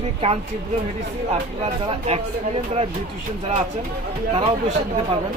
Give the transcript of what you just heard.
কাঞ্চিপুরের medicine আপনারা যারা experience, যারা বিউটিশিয়ান যারা আছেন তারা অবশ্যই নিতে পারবেন।